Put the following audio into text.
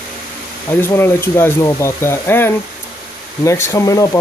I just want to let you guys know about that. And next coming up,